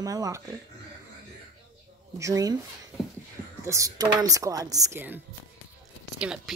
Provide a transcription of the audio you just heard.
My locker. Dream. The Storm Squad skin. Let's give it.